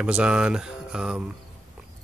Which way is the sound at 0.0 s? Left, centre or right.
Centre.